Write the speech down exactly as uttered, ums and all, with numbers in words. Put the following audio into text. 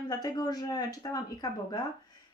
Dlatego, że czytałam Ikaboga.